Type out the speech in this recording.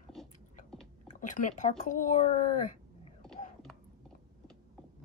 Ultimate parkour.